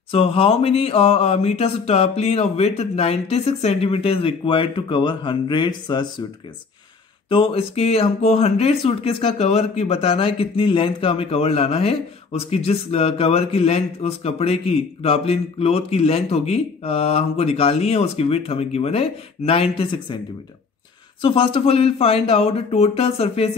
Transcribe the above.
So how many meters of tarpaulin of width 96 centimeter is required to cover 100 such suitcase? तो इसके हमको 100 suitcase का cover की बताना है, कितनी लेंथ का हमें कवर लाना है। उसकी जिस कवर की लेंथ, उस कपड़े की टार्पलिन क्लोथ की लेंथ होगी हमको निकालनी है, उसकी विड्थ हमें गिवन है 96 centimetre. So first of all will find out total surface.